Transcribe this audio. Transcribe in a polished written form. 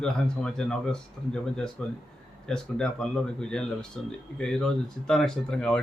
గ్రహానికి సంబంధించిన నవగ్రహ స్తోత్రం జపం చేసుకుంటే ఆ పనిలో మీకు విజయం లభిస్తుంది. ఇక ఈరోజు చిత్తా నక్షత్రం కాబట్టి.